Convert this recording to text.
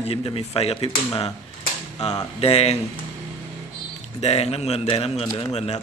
ยิ้มจะมีไฟกระพริบขึ้นมา แดง แดงน้ำเงินแดงน้ำเงินแดงน้ำเงินนะครับ